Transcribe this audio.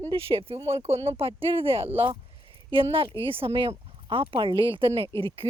എന്റെ ഷെഫി മോൾക്കൊന്നും പറ്റരുതേ അല്ലാ. എന്നാൽ ഈ സമയം ആ പള്ളിയിൽ തന്നെ ഇരിക്കുക.